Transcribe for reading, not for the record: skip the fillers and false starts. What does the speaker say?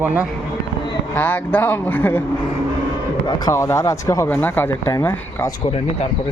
না একদম খাওয়া দাওয়ার আজকে হবে না, কাজের টাইমে কাজ করে নি, তারপরে।